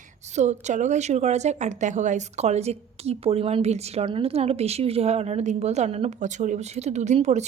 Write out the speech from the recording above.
So চলো guys, শুরু করা যাক। আর দেখো গাইস, কলেজে কী পরিমাণ ভিড় ছিল। অন্যান্য দিন আরও বেশি ভিড় হয়, অন্যান্য দিন বলতে অন্যান্য বছর, এবছর যেহেতু দুদিন পড়েছে।